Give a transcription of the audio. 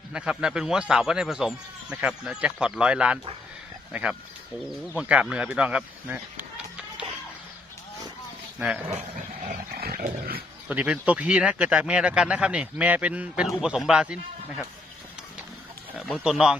นะครับนะเป็นหัวสาวว่าในผสมนะครับนะแจ็คพอต100 ล้าน นะครับโอ้บังกาบเนื้อพี่น้องครับนะ นะ ตัวนี้เป็นตัวพีนะเกิดจากแม่แล้วกันนะครับนี่แม่เป็นลูกผสมบราซิลนะครับ เบื้องต้นน้อง